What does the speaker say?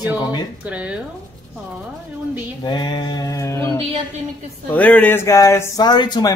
Yo 5,000. Creo. Ay, un día. Damn. Un día tiene que ser. So there it is, guys. Sorry to my